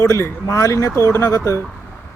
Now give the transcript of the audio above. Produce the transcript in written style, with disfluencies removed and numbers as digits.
റോഡിൽ മാലിന്യ തോടിനകത്ത്.